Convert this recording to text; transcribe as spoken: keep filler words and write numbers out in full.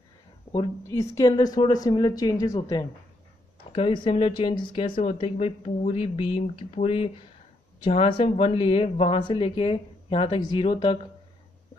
और इसके अंदर थोड़े सिमिलर चेंजेस होते हैं। कई सिमिलर चेंजेस कैसे होते हैं कि भाई पूरी बीम की पूरी जहाँ से हम वन लिए वहाँ से लेके यहाँ तक ज़ीरो तक।